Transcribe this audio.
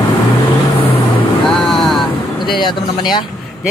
Nah, itu dia ya teman-teman ya.